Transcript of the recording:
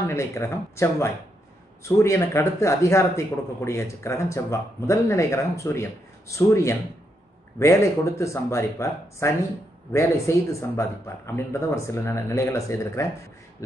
நிலை கிரகம் செவ்வாய். சூரியனுக்கு அடுத்து அதிகாரத்தை கொடுக்கக்கூடிய கிரகம் செவ்வாய். முதல் நிலை கிரகம் சூரியன். சூரியன் வேலை கொடுத்து சம்பாதிப்பார், சனி வேலை செய்து சம்பாதிப்பார் அப்படின்றத ஒரு சில நிலைகளை செய்திருக்கிறேன்.